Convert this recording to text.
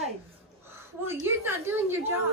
Well, you're not doing your job.